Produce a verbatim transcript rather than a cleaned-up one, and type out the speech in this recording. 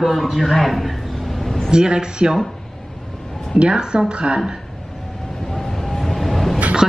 Bord du R E M. Direction Gare Centrale.